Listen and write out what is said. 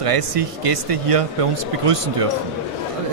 Gäste hier bei uns begrüßen dürfen.